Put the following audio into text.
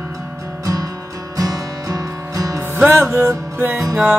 Enveloping our